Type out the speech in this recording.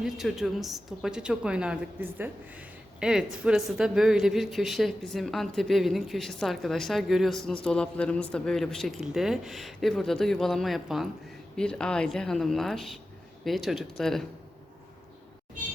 Bir çocuğumuz, topaçı çok oynardık biz de. Evet, burası da böyle bir köşe. Bizim Antep evinin köşesi arkadaşlar. Görüyorsunuz dolaplarımız da böyle bu şekilde. Ve burada da yuvalama yapan bir aile, hanımlar ve çocukları.